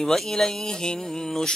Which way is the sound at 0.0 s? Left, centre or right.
Centre.